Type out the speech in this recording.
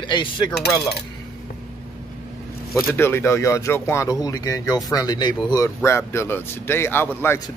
A cigarello. What the dilly though, y'all? Joquan the Hooligan, your friendly neighborhood rap dealer. Today, I would like to